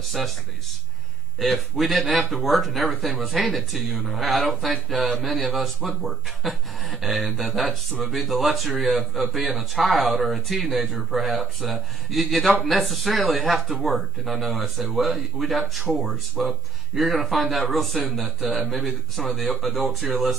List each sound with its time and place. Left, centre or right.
1.4 s speech: centre